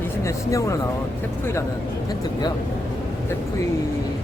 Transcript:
20년 신형으로 나온 테푸이라는 텐트고요. 테푸이.